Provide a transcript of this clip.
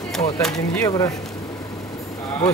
Вот 1 евро.